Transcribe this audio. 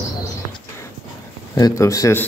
Это все.